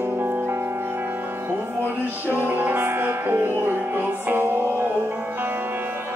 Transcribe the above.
В моде сейчас какой-то сон.